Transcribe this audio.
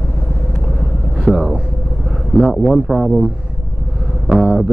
So, not one problem.